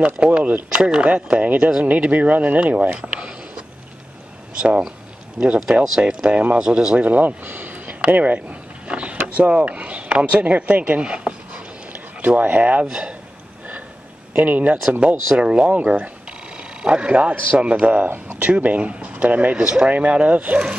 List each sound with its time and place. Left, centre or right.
0.0 s speech: right
3.1 s a sound: right
4.6 s speech: right
5.9 s speech: right
7.0 s speech: right
8.8 s a sound: right
9.3 s speech: right
11.0 s speech: right
12.2 s speech: right
12.8 s speech: right
14.3 s speech: right